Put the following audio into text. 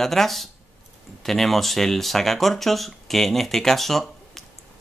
Atrás tenemos el sacacorchos, que en este caso